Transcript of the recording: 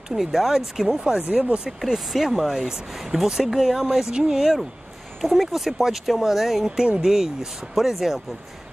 Oportunidades que vão fazer você crescer mais e você ganhar mais dinheiro. Então como é que você pode ter uma, né, entender isso? Por exemplo,